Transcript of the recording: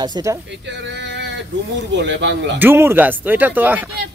সেটা ডুমুর বলে বাংলা। ডুমুর গাছ। তো এটা তো।